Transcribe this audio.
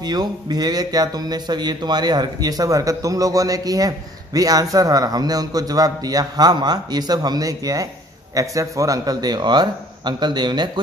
You behaviour? क्या तुमने सब ये सब हरकत तुम लोगों ने की है? We answer her, हमने उनको जवाब दिया, हाँ माँ, ये सब हमने किया है, except for Uncle Dev, और अंकल देव ने कुछ।